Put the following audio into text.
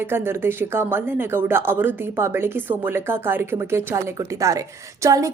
ನಿರ್ದೇಶಕ ಮಲ್ಲನಗೌಡ ಅವರು ದೀಪ ಬೆಳಗಿಸುವ ಮೂಲಕ ಕಾರ್ಯಕ್ರಮಕ್ಕೆ ಚಾಲನೆ ಕೊಟ್ಟಿದ್ದಾರೆ. ಚಾಲನೆ.